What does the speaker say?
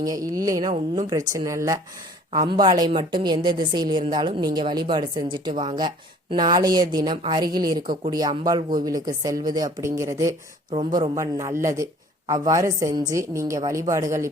இல்லைன்னா ஒன்றும் பிரச்சனை இல்லை. அம்பாளை மட்டும் எந்த திசையில் இருந்தாலும் நீங்கள் வழிபாடு செஞ்சுட்டு வாங்க. நாளைய தினம் அருகில் இருக்கக்கூடிய அம்பாள் கோவிலுக்கு செல்வது அப்படிங்கிறது ரொம்ப ரொம்ப நல்லது. அவ்வாறு செஞ்சு நீங்கள் வழிபாடுகள்.